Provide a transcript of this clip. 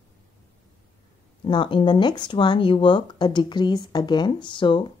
Now in the next one you work a decrease again. So